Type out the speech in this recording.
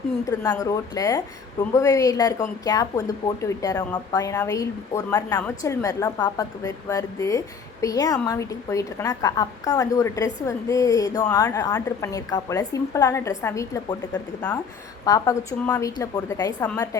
நின்றுட்டு இருந்தாங்க ரோட்டில். ரொம்பவே வெயிலாக இருக்குது. அவங்க கேப் வந்து போட்டு விட்டார் அவங்க அப்பா. ஏன்னா வெயில் ஒரு மாதிரி நமைச்சல் மாதிரிலாம் பாப்பாவுக்கு வருது. இப்போ ஏன் அம்மா வீட்டுக்கு போயிட்டுருக்கேன்னா, அக்கா வந்து ஒரு ட்ரெஸ் வந்து ஏதோ ஆர்டர் பண்ணியிருக்கா போல். சிம்பிளான ட்ரெஸ் தான், வீட்டில் போட்டுக்கிறதுக்கு தான். பாப்பாவுக்கு சும்மா வீட்டில் போடுறதுக்காக சம்மர்.